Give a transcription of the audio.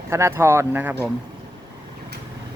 ธนทรนะครับผม